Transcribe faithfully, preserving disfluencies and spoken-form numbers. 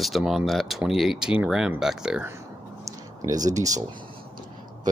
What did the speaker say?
System on that twenty eighteen Ram back there. It is a diesel.